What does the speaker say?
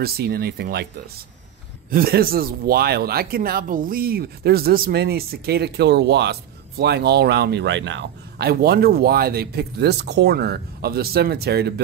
Seen anything like this. This is wild. I cannot believe there's this many cicada killer wasps flying all around me right now. I wonder why they picked this corner of the cemetery to build.